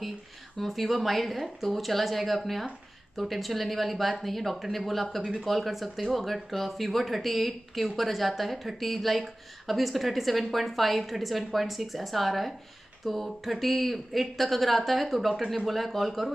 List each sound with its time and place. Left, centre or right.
0.6 s speech: centre